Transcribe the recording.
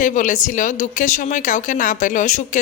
বলেছিল, দুঃখের সময় কাউকে না পেলেও সুখের।